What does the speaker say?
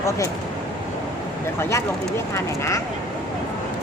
โอเค เดี๋ยวขออนุญาตลงไปวิทยาทานหน่อยนะ